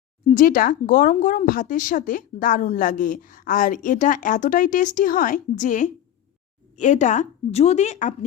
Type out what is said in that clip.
যেটা গরম গরম ভাতের সাথে দারুণ লাগে। আর এটা এতটাই টেস্টি হয় যে এটা যদি আপনি